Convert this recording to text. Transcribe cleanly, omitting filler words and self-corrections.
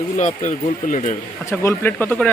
এগুলো আপনার গোল প্লেটের। আচ্ছা, গোল প্লেট কত করে?